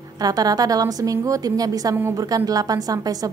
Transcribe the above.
Rata-rata dalam seminggu timnya bisa menguburkan 8-10